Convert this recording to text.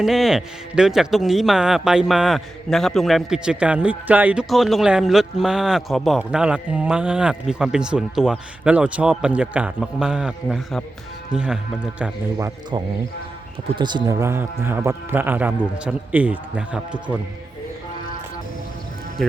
แน่ๆ เดินจากตรงนี้มาไปมานะครับโรงแรมกิจการไม่ไกลทุกคนโรงแรมเลิศมาก ขอบอกน่ารักมาก มีความเป็นส่วนตัว แล้วเราชอบบรรยากาศมากๆนะครับนี่ฮะบรรยากาศในวัดของพระพุทธชินราชนะฮะวัดพระอารามหลวงชั้นเอกนะครับ ทุกคน